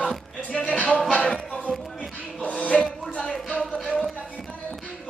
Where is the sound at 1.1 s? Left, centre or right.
Left.